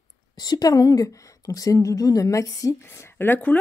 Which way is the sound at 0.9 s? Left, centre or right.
Left.